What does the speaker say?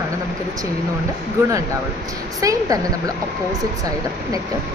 നമുക്കിത് ചെയ്യുന്നതുകൊണ്ട് ഗുണം ഉണ്ടാവുള്ളൂ. സെയിം തന്നെ നമ്മൾ ഓപ്പോസിറ്റ് സൈഡും നെക്ക്.